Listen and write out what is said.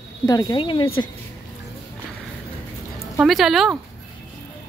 डर गया ये मेरे से। मम्मी चलो।